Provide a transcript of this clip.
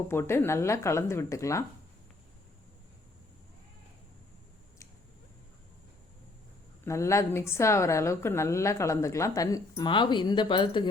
போட்டு நல்லா கலந்து விட்டுக்கலாம். நல்லா அது மிக்ஸ் ஆகிற அளவுக்கு நல்லா கலந்துக்கலாம். மாவு இந்த பதத்துக்கு.